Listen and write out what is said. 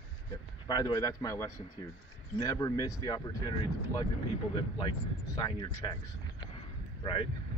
Yep. By the way, that's my lesson to you. Never miss the opportunity to plug the people that like sign your checks, right?